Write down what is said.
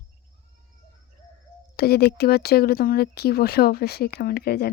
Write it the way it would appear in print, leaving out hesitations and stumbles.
তো যে দেখতে পাচ্ছ এগুলো তোমরা কি বলো অবশ্যই কমেন্ট করে জানিও।